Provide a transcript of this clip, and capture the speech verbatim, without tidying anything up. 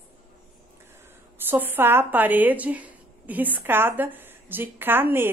Sofá, parede riscada de caneta.